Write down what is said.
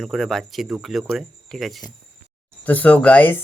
করে বাচ্চি 2 কিলো করে, ঠিক আছে। তো সো গাইস।